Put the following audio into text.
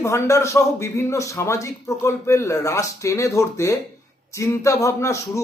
ভান্ডার সহ বিভিন্ন সামাজিক প্রকল্পের রাশ টেনে ধরতে চিন্তাভাবনা শুরু।